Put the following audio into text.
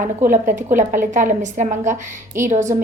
అనుకూల ప్రతికూల ఫలితాలు మిశ్రమంగా ఈరోజు.